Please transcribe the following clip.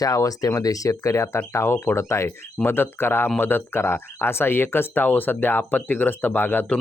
अवस्थेमध्ये शेतकरी आता टाहो फोडत आहे. मदत करा, मदत करा असा एकच टाहो सध्या आपत्तीग्रस्त भागातून.